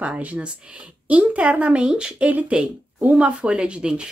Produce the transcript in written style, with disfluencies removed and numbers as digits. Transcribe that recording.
Páginas. Internamente, ele tem uma folha de identificação.